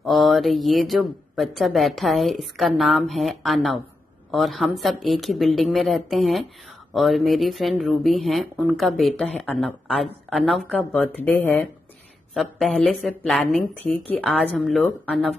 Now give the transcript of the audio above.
और ये जो बच्चा बैठा है इसका नाम है अनव और हम सब एक ही बिल्डिंग में रहते हैं और मेरी फ्रेंड रूबी हैं, उनका बेटा है अनव। आज अनव का बर्थडे है। सब पहले से प्लानिंग थी कि आज हम लोग अनव।